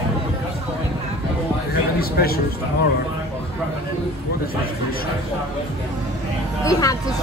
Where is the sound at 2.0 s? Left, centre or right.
Left.